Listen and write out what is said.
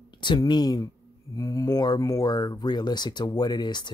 To me, more and more realistic to what it is.